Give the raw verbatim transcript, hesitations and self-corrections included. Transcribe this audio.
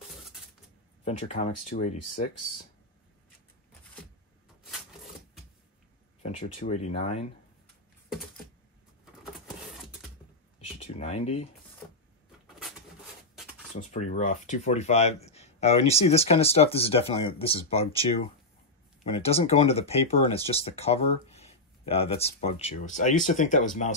Adventure Comics two eighty-six. Adventure two eighty-nine. Issue two ninety. This one's pretty rough. two forty-five. Uh, when you see this kind of stuff, this is definitely, this is bug chew. When it doesn't go into the paper and it's just the cover, uh, that's bug chew. I used to think that was mouse.